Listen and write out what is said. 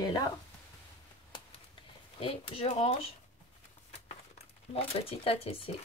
Est là. Et je range mon petit ATC.